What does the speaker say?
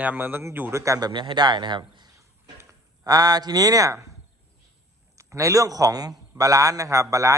นะครับมันต้องอยู่ด้วยกันแบบนี้ให้ได้นะครับ ทีนี้เนี่ย ในเรื่องของ balance นะครับ balance.